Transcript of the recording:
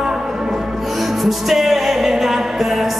From staring at the